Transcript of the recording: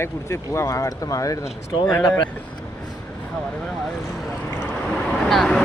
കുടിച്ച് പോവാ, അടുത്ത മഴ വരുന്നുണ്ട്. സ്ട്രോ വേണ്ട. കണ്ടാ?